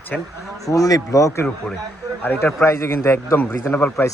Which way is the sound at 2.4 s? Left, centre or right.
Left.